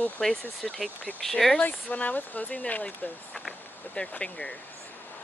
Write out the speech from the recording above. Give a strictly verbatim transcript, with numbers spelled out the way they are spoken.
Cool places to take pictures. They're like, when I was posing, they're like this, with their fingers.